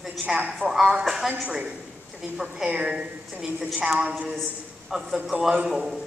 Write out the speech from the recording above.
For our country to be prepared to meet the challenges of the global